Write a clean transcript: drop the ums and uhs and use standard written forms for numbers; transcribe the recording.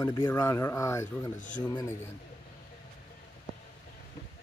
To be around her eyes. We're going to zoom in again.